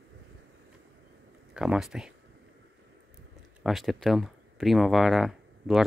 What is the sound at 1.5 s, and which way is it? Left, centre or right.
Speech, centre.